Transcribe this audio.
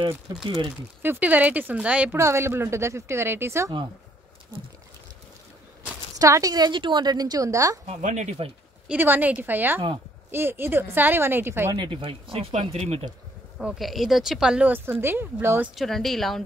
50 variety. 50 varieties ఉందా? ఎప్పుడు available ఉంటుందా 50 varieties? Starting range 200 నుంచి ఉందా? 185. ఇది 185? ఇది శారీ 185. 185, 6.3 meter. Okay, ఇది వచ్చి పళ్ళు వస్తుంది. బ్లౌజ్ చూడండి ఇలా.